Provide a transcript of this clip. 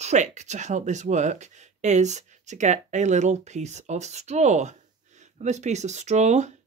trick to help this work is to get a little piece of straw. And this piece of straw